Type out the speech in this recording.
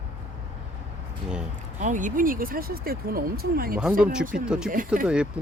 예. 아, 이분이 이거 사셨을 때 돈 엄청 많이 뭐 황금 투자를 주피터, 하셨는데. 주피터도 예쁜.